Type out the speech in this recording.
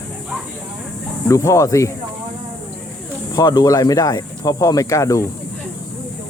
ดูพ่อสิ พ่อดูอะไรไม่ได้ เพราะพ่อไม่กล้าดู